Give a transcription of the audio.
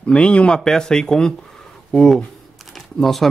Nenhuma peça aí com o nosso